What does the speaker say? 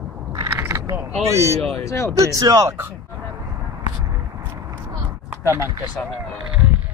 Ai ai. Se on Nyt se alkaa. Tämän kesän.